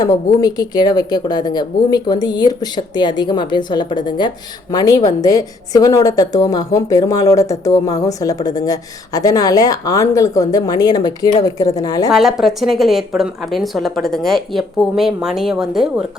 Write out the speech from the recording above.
நம்ம பூமிக்கு கீழே வைக்கக்கூடாதுங்க. பூமிக்கு வந்து ஈர்ப்பு சக்தி அதிகம் அப்படின்னு சொல்லப்படுதுங்க. மணி வந்து சிவனோட தத்துவமாகவும் பெருமாளோட தத்துவமாகவும் சொல்லப்படுதுங்க. அதனால் ஆண்களுக்கு வந்து மணியை நம்ம கீழே வைக்கிறதுனால பல பிரச்சனைகள் ஏற்படும் அப்படின்னு சொல்லப்படுதுங்க. எப்பவுமே மணியை வந்து ஒரு